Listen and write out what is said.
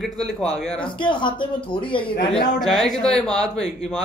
Wicket तो लिखवा गया ना। उसके खाते में थोड़ी है ये। जाएगी तो इमाद भाई, इमाद।